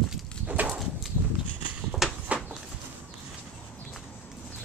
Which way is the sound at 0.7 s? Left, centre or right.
Centre.